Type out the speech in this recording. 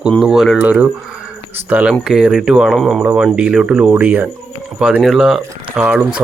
കുന്ന് പോലുള്ളൊരു സ്ഥലം കയറിയിട്ട് വേണം നമ്മുടെ വണ്ടിയിലോട്ട് ലോഡ് ചെയ്യാൻ. അപ്പോൾ അതിനുള്ള ആളും.